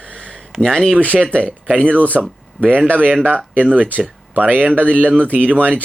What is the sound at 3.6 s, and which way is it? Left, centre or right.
Speech, right.